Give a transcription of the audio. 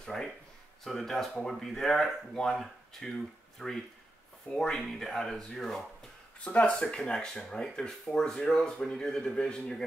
Right? So the decimal would be there, 1, 2, 3, 4. You need to add a 0. So that's the connection, right? There's 4 zeros. When you do the division, you're going